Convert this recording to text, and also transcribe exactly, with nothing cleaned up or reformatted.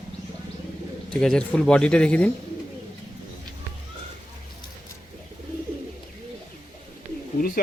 ঠিক আছে, এর ফুল বডিটা দেখিয়ে দিন। পুরুষ।